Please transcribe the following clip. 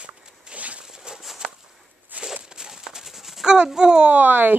Good boy.